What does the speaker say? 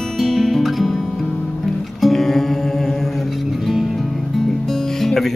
Have you